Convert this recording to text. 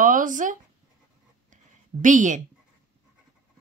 Was being.